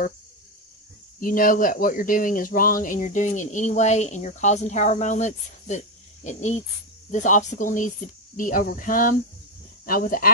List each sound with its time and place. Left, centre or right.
1.2 s speech: left